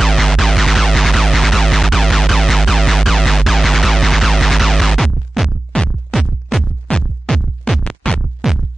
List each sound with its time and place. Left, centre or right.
0.0 s music: centre
7.3 s music: centre
8.4 s music: centre